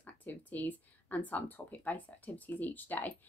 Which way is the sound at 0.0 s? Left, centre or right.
Left.